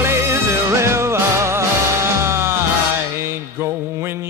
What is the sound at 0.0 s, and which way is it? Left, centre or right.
Music, right.